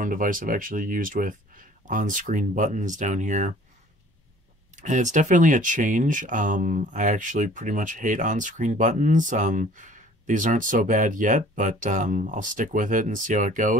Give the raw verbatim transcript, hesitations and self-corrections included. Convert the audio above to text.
Device I've actually used with on-screen buttons down here. And it's definitely a change. Um, I actually pretty much hate on-screen buttons. Um, these aren't so bad yet, but um, I'll stick with it and see how it goes.